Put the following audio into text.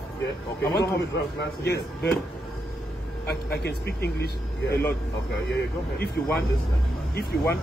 Yeah, okay. You don't have a driver's license? Yes, but I can speak English a lot. Okay, yeah, go ahead. If you want,